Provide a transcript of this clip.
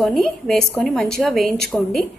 వేసుకొని మంచిగా వేయించుకోండి.